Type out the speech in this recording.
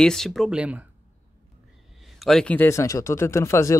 Este problema. Olha que interessante, eu estou tentando fazer